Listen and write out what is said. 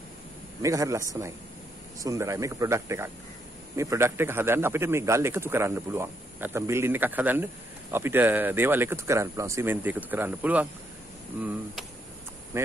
මේක හරි ලස්සනයි. සුන්දරයි. මේක ප්‍රොඩක්ට් එකක්. මේ ප්‍රොඩක්ට් එක හදන්න අපිට මේ ගල් එකතු කරන්න පුළුවන්. නැත්තම් බිල්ඩින් එකක් හදන්න අපිට දේවල් එකතු කරන්න පුළුවන්. සිමෙන්ති එකතු කරන්න පුළුවන්.